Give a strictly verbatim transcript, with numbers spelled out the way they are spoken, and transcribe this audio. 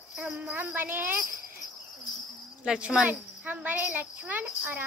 हम हम बने हैं लक्ष्मण। हम बने लक्ष्मण और।